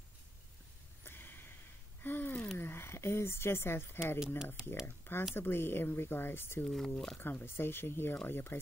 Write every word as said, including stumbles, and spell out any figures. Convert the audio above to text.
It's just has had enough here. Possibly in regards to a conversation here, or your person.